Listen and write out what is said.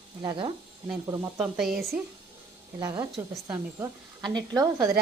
ఇలాగా నేను ఇప్పుడు మొత్తం అంతా వేసి ఇలాగా చూపిస్తాను మీకు. అన్నిట్లో.